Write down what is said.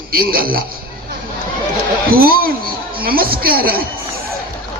ಹಿಂಗಲ್ಲ. ಹ್ಞೂ, ನಮಸ್ಕಾರ.